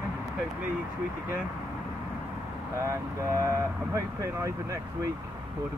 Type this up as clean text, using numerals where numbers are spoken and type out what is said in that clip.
Hopefully each week again. And I'm hoping either next week or the